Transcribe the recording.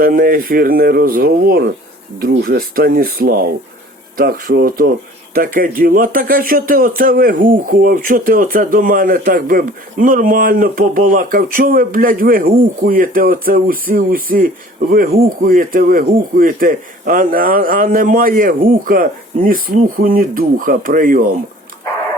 Не ефірний розговор, друже Станіслав. Так що ото таке діло. Так а що ти оце вигукував? Що ти оце до мене так би б нормально побалакав? Чого ви, блядь, вигукуєте оце усі вигукуєте, вигукуєте, а немає гука ні слуху, ні духа, прийом.